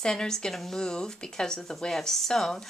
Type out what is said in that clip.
Center's going to move because of the way I've sewn.